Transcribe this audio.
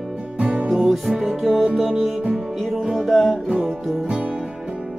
どうして京都にいるのだろうと。